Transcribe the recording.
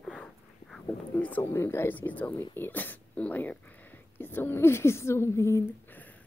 He's so mean, guys. He's so mean. He's in my hair. He's so mean. He's so mean.